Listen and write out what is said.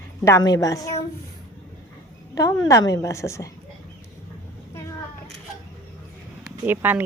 দামী বাছ, একদম দামী বাছ আছে। এই পান।